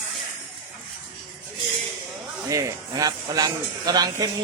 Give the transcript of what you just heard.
นี่นะครับกำลังเข้ม